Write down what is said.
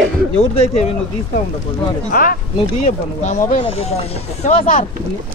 ఎవరిదైతే నువ్వు తీస్తా ఉండకు, నువ్వు తీయబ్బా. నా mobile Shiva sir.